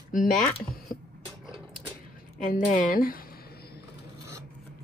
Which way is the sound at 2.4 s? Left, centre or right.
Left.